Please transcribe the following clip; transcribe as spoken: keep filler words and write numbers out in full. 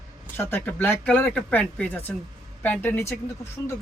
সাথে একটা black colour একটা প্যান্ট পেয়ে যাচ্ছেন। প্যান্টের নিচে কিন্তু খুব সুন্দর।